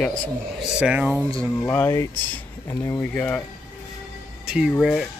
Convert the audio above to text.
Got some sounds and lights, and then we got T-Rex.